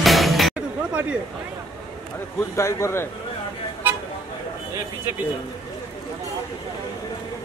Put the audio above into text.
थोड़ा पार्टी है। अरे खुद ड्राइव कर रहे हैं। पीछे पीछे।